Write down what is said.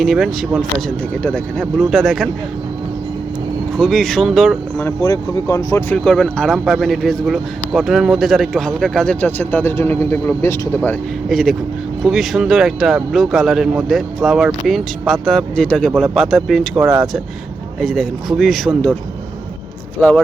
নেবেন শিপন ফ্যাশন থেকে। এটা দেখেন, হ্যাঁ, ব্লুটা দেখেন, খুবই সুন্দর, মানে পরে খুবই কমফোর্ট ফিল করবেন, আরাম পাবেন এই ড্রেসগুলো। কটনের মধ্যে যারা একটু হালকা কাজের চাচ্ছেন তাদের জন্য কিন্তু এগুলো বেস্ট হতে পারে। এই যে দেখুন, খুবই সুন্দর একটা ব্লু কালারের মধ্যে ফ্লাওয়ার প্রিন্ট, পাতা যেটাকে বলে পাতা প্রিন্ট করা আছে। এই যে দেখেন, খুবই সুন্দর ফ্লাওয়ার।